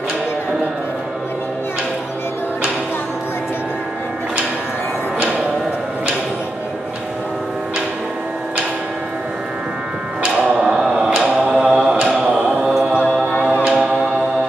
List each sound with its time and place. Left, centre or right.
11.5 s mantra: centre
13.7 s music: centre